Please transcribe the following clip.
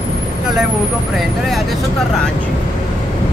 Non l'hai voluto prendere, adesso ti arrangi.